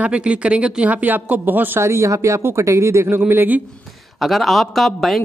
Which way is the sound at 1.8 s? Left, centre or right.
Right.